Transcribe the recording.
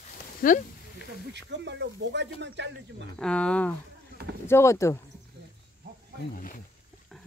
응? 무식한 말로 모가지만 자르지 마. 아, 저것도. 그건 안 돼.